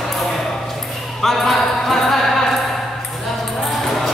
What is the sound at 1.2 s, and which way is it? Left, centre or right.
Music, centre.